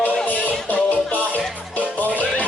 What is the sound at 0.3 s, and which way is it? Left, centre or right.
Music, left.